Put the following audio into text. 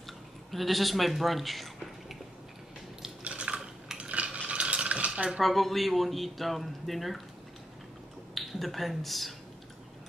This is my brunch. I probably won't eat dinner. Depends.